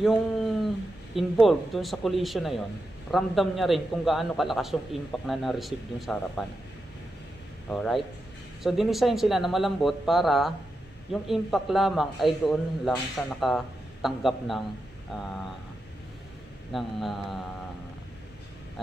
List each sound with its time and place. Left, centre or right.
0.0 s a man's voice: centre
7.7 s a man's voice: centre
16.7 s a man's voice: centre